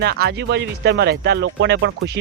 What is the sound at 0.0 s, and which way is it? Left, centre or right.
Speech, right.